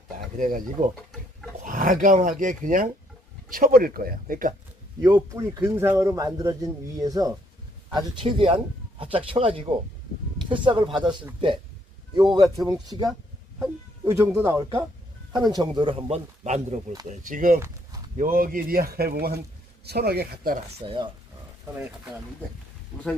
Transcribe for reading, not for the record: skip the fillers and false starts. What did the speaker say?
그래가지고 과감하게 그냥 쳐버릴 거야. 그러니까 요 뿌리 근상으로 만들어진 위에서 아주 최대한 바짝 쳐가지고 새싹을 받았을 때 요거 같으면 키가 한 요 정도 나올까 하는 정도로 한번 만들어 볼 거예요. 지금 여기 리아카에 보면 한 서너 개 갖다 놨어요. 서너 개 갖다 놨는데 우선.